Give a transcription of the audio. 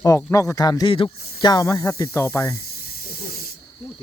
ออกนอกสถานที่ทุกเจ้าไหมถ้าติดต่อไป